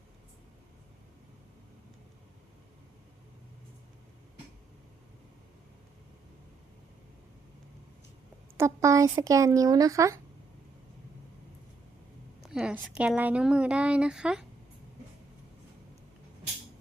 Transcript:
ต่อไปสแกนนิ้วนะคะ สแกนลายนิ้วมือได้นะคะ